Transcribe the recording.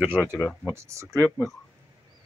Держателя мотоциклетных.